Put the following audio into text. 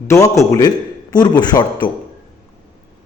দোয়া কবুলের পূর্ব শর্ত।